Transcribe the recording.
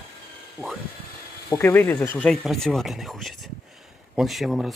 Ух. Поки вилізеш, уже й працювати не хочеться. Вон ще вам раз.